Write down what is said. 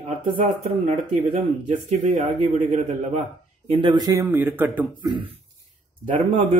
அர்த்தசாஸ்திரம் நடத்திய விதம் ஜஸ்டிஃபை ஆகிவிடுகிறதல்லவா? இந்த விஷயம் இருக்கட்டும். தர்ம.